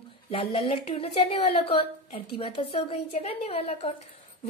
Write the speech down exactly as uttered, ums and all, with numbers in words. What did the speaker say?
लाल लाल लट्टू नचाने वाला कौन, धरती माता सो गई जगाने वाला कौन।